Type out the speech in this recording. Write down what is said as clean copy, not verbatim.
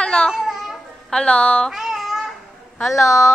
Hello. Hello. Hello.